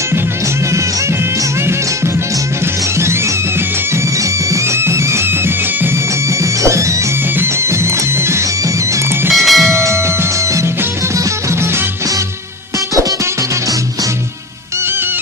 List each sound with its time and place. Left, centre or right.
4.5 s music: right
9.3 s music: centre
9.7 s music: right